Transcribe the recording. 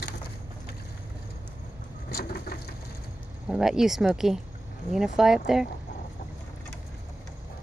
What about you, Smokey? Are you gonna fly up there?